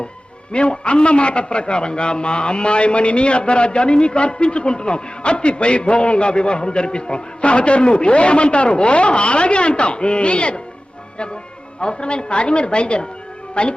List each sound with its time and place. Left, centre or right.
0.5 s a man's voice: left
11.8 s a man's voice: left